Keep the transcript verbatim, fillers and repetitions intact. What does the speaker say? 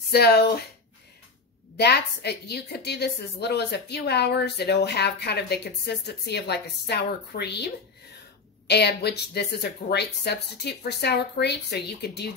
So that's, you could do this as little as a few hours. It'll have kind of the consistency of like a sour cream, and which this is a great substitute for sour cream. So you could do